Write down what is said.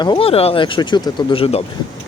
Говорю, але якщо чути, то дуже добре.